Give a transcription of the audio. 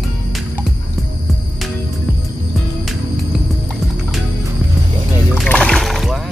Chỗ này vô câu nhiều quá.